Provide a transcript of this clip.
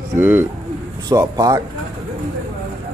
Yeah. What's up, Pac?